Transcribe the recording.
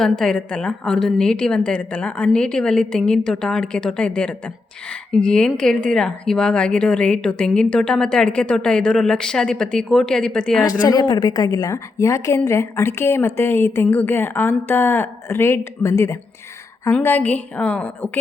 ಅಂತ ಇರುತ್ತಲ್ಲ, ಅವ್ರದ್ದು ನೇಟಿವ್ ಅಂತ ಇರುತ್ತಲ್ಲ, ಆ ನೇಟಿವಲ್ಲಿ ತೆಂಗಿನ ತೋಟ, ಅಡಿಕೆ ತೋಟ ಇದ್ದೇ ಇರುತ್ತೆ. ಏನು ಕೇಳ್ತೀರಾ, ಇವಾಗ ಆಗಿರೋ ರೇಟು ತೆಂಗಿನ ತೋಟ ಮತ್ತು ಅಡಿಕೆ ತೋಟ ಇದ್ದವರು ಲಕ್ಷಾಧಿಪತಿ, ಕೋಟ್ಯಾಧಿಪತಿ ಆದ್ರೂ ಪಡಬೇಕಾಗಿಲ್ಲ. ಯಾಕೆಂದರೆ ಅಡಿಕೆ ಮತ್ತು ಈ ತೆಂಗುಗೆ ಅಂಥ ರೇಟ್ ಬಂದಿದೆ. ಹಾಗಾಗಿ ಓಕೆ.